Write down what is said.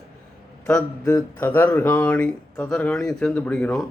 தத்து ததர்காணி, ததர்காணியும் சேர்ந்து படிக்கணும்.